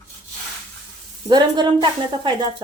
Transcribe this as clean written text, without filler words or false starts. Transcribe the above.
गरम गरम टाकण्याचा फायदा असा.